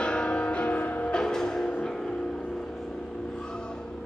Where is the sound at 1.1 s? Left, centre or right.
Centre.